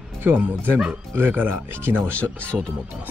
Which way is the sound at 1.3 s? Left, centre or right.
Right.